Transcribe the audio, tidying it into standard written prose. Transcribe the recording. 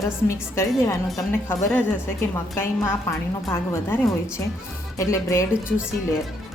સરસ મિક્સ કરી દેવાનું. તમને ખબર જ હશે કે મકાઈમાં પાણીનો ભાગ વધારે હોય છે, એટલે બ્રેડ ચૂસી લે.